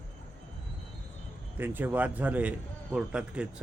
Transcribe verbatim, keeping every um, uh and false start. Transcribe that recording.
त्यांचे वाद झाले, कोर्टात केस.